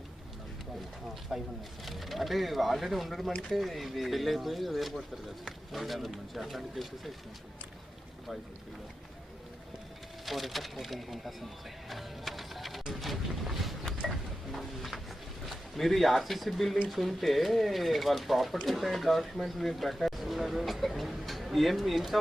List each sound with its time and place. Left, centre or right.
1.3 s speech: centre
1.8 s speech: centre
10.2 s speech: centre
11.9 s music: centre
12.9 s boat: centre
14.1 s a sound: centre
15.4 s speech: centre